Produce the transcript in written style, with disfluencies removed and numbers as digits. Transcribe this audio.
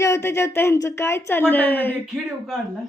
जेवता जेवता ह्यांचं काय चाललंय? खेडीव काढला.